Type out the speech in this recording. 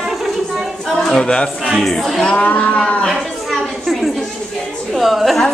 Oh, that's cute. I just haven't transitioned yet to.